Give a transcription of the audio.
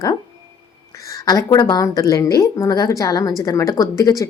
అలా కూడా బాగుంటుందిలేండి. మునగాకు చాలా మంచిదనమాట. కొద్దిగా.